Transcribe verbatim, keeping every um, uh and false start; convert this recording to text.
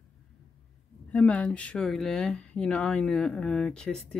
Hemen şöyle yine aynı e, kestiğim.